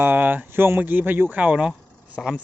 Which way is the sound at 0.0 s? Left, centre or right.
Right.